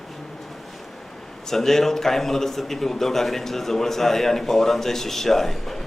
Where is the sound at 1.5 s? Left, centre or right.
Centre.